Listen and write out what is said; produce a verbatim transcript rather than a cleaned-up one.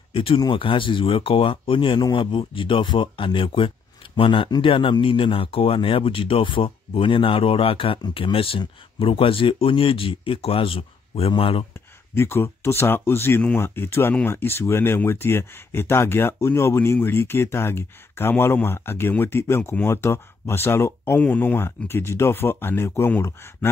Etu nụnwa ka ha sizi wee kọwaa onye enunwa bụ Jideofor Anekwe. Mana ndị Anam niile na-akọwa na ya bụ Jideofor bụ onye na-arụ ọrụ aka nke mason, bụrụkwazie onye eji ịkụ azụ wee marụ. Biko tụsaa ozi nụnwa etu anụnwa isi wee na-enweta ya, ịtagịa onye ọbụla ị nwere ike ịtagị ka a marụ ma a ga-enweta ikpe nkwụmọtọ gbasara ọnwụ nụnwa nke Jideofor Anekwe nwụrụ. Na.